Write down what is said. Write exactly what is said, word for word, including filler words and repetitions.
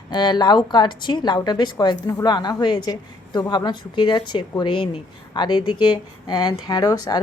লাউ কাটছি। লাউটা বেশ কয়েকদিন হলো আনা হয়েছে, তো ভাবলাম শুকিয়ে যাচ্ছে, করেই নিই। আর এদিকে ঢ্যাঁড়স আর।